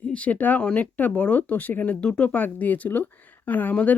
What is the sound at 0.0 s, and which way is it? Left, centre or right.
Speech, centre.